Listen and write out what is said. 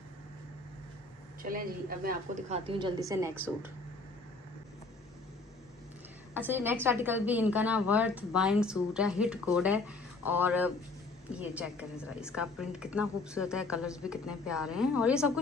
चलें जी, अब मैं आपको दिखाती हूँ जल्दी से नेक्स्ट सूट। अच्छा जी, नेक्स्ट आर्टिकल भी इनका ना worth buying suit है, हिट कोड है। और ये चेक करें ज़रा, इसका प्रिंट कितना खूबसूरत है, कलर्स भी कितने प्यारे हैं। और ये सब कुछ।